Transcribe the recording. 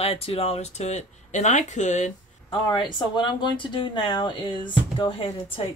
Add $2 to it, and I could. All right, so what I'm going to do now is go ahead and take